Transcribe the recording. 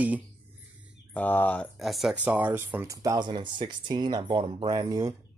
SXRs from 2016. I bought them brand new.